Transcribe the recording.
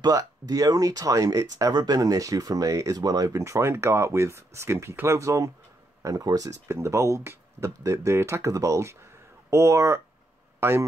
But the only time it's ever been an issue for me is when I've been trying to go out with skimpy clothes on, and of course it's been the bulge, the attack of the bulge, or I'm